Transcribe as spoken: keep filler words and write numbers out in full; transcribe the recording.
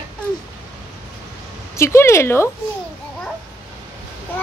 चीकू ले लो।